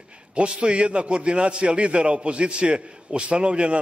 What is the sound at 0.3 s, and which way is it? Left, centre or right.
A man's voice, right.